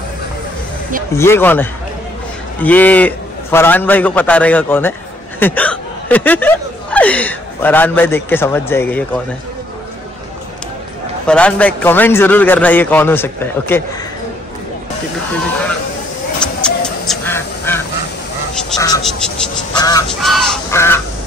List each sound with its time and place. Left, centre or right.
1.1 s a man's voice: centre
11.2 s a man's voice: centre
16.3 s goose: centre
18.5 s a sound: centre
20.2 s crow: centre